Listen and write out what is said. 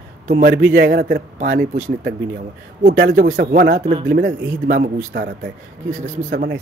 तो मर भी जाएगा ना, तेरा पानी पूछने तक भी नहीं आऊँगा। वो डायलॉग जब ऐसा हुआ ना तो मेरे दिल में ना यही दिमाग में गूंजता रहता है कि रश्मि शर्मा ने।